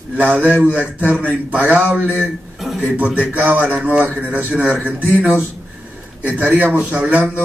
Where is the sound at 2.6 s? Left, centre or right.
Centre.